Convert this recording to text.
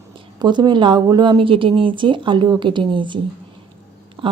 প্রথমে লাউগুলো আমি কেটে নিয়েছি, আলুও কেটে নিয়েছি।